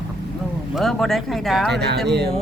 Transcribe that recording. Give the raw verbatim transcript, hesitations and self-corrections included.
เออบ่ได้ไข่ดาว ไข่ดาวนี่ แต่หมู